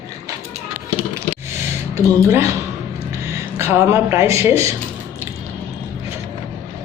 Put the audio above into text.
তো বন্ধুরা, খাওয়া আমার প্রায় শেষ।